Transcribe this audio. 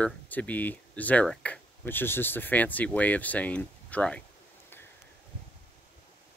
To be xeric, which is just a fancy way of saying dry.